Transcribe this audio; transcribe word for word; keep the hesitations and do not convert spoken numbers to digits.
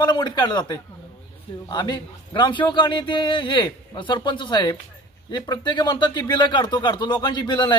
मोडीत काढलं जाते. आम्ही ग्रामसेवक आणि ते हे सरपंच साहेब हे प्रत्येक म्हणतात की बिलं काढतो काढतो, लोकांची बिलं नाही.